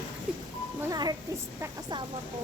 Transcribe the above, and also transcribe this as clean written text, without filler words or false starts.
Mga artista kasama ko.